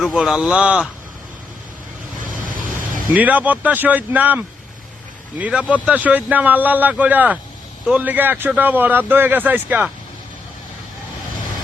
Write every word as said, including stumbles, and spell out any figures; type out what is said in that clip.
উপর আল্লাহ। নিরাপত্তা সহিত নাম, নিরাপত্তা সহিত নাম, আল্লাহ আল্লাহ কইরা তোর লিগে একশো টাকা বরাদ্দ হয়ে গেছে আজকা।